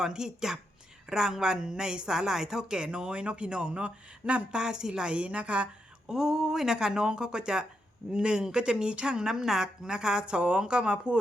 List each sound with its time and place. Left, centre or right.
0.0 s speech: centre; by 4.4 s right
4.5 s speech: right
5.1 s a woman's voice: right
6.1 s speech: centre
6.7 s speech: right
9.3 s speech: centre; by 11.2 s right